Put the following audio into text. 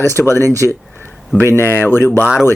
August 15 പിന്നെ ഒരു bar.